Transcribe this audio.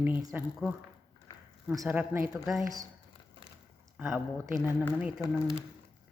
Linisan ko. Ang sarap na ito, guys. Aabutin na naman ito ng